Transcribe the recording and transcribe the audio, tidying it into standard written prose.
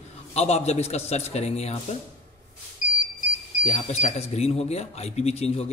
अब आप जब इसका सर्च करेंगे यहाँ पर, तो यहाँ पर स्टेटस ग्रीन हो गया, आईपी भी चेंज हो गया।